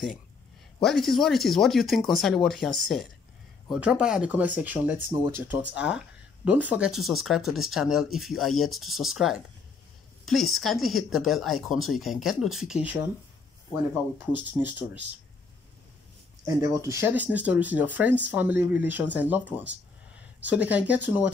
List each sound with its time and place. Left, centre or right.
0.7 s speech: centre
14.5 s speech: centre
16.4 s speech: centre